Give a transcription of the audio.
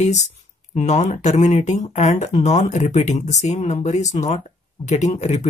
Is non-terminating and non-repeating. The same number is not getting repeated.